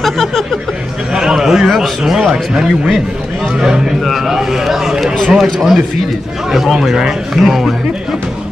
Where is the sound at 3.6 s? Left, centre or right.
Centre.